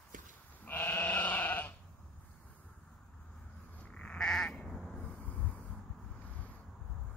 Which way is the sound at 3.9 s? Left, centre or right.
Centre.